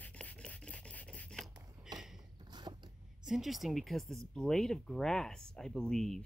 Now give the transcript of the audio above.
It's interesting because this blade of grass, I believe,